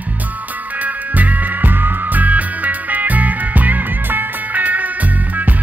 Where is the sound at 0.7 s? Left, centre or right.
Right.